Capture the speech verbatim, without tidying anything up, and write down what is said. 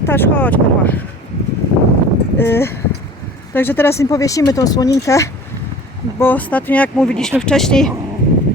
Taż chodź, perła. Yy, także teraz im powiesimy tą słoninkę, bo ostatnio, jak mówiliśmy wcześniej,